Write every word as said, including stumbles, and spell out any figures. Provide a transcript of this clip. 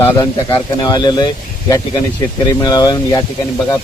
दादांच्या कारखान्यावर आलेलो आहे. या ठिकाणी शेतकरी मेळावा आहे. या ठिकाणी बघा.